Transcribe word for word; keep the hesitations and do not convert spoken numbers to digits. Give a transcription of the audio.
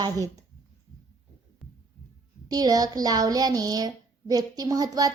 आहेत. टिळक लावल्याने व्यक्तिमत्वात.